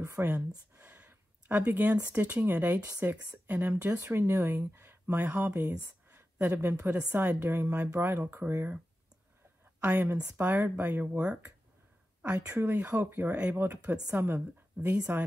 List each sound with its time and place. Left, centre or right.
0.0 s speech: right
3.4 s a woman's voice: centre
7.6 s speech: centre
7.9 s speech: right
12.7 s speech: centre